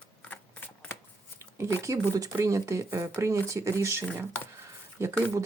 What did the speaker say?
Які будуть прийняті рішення? Який буде